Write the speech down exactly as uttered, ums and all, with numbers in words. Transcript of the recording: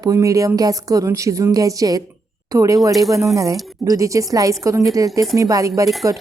Medium gas करून शिजून घ्यायचे आहेत. थोडे वडे बनवणार आहे. दुधीचे स्लाइस करून घेतलेले तेच मी बारीक बारीक कट.